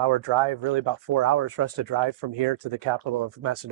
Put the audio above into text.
Hour drive, really about 4 hours for us to drive from here to the capital of Macedonia.